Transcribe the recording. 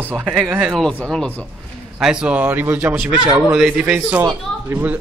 So, non lo so, non lo so. Adesso rivolgiamoci invece a uno dei difensori.